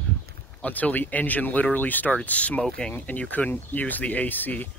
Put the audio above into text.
until the engine literally started smoking and you couldn't use the AC.